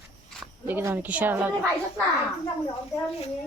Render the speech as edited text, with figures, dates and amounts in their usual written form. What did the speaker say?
দেখি জানি কি সারা লাগে।